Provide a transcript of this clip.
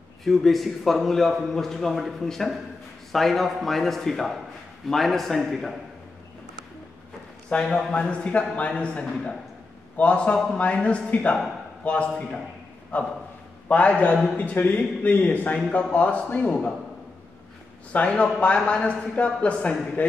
Few basic formulae of inverse trigonometric function. Sine of minus theta minus sine theta, sine of minus theta minus sine theta, cos of minus theta cos theta. अब पाई जादू की छड़ी नहीं है, sign का cos नहीं होगा। Sine of pi minus theta plus sine theta.